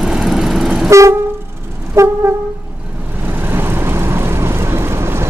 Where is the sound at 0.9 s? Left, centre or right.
Right.